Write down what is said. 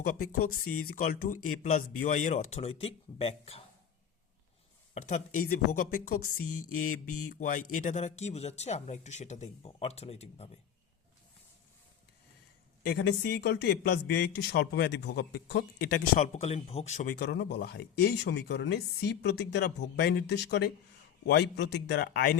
অপেক্ষক C is equal to A plus BY এর অর্থনৈতিক ব্যাখ্যা। অর্থাৎ এই যে ভোগ অপেক্ষক C A B Y, এটা দ্বারা কি বোঝাচ্ছে আমরা একটু সেটা দেখব অর্থনৈতিকভাবে। এখানে C equal to A plus BY একটি স্বল্পমেয়াদী ভোগ অপেক্ষক, এটাকে স্বল্পকালীন ভোগ সমীকরণও বলা হয়। এই সমীকরণে সি প্রতীক দ্বারা ভোগ ব্যয় নির্দেশ করে, ওয়াই প্রতীক দ্বারা আয়।